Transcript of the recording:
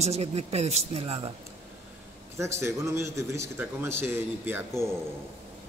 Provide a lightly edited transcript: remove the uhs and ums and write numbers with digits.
Σας για την εκπαίδευση στην Ελλάδα; Κοιτάξτε, εγώ νομίζω ότι βρίσκεται ακόμα σε νηπιακό.